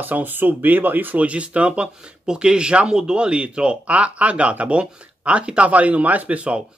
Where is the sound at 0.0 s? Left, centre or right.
Right.